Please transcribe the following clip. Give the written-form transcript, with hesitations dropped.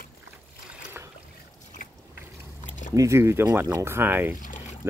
นี่คือจังหวัดหนองคาย